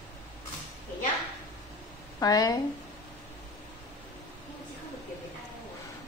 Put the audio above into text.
Thế nhá. Đấy. Nhưng mà chị không được kể với ai đâu.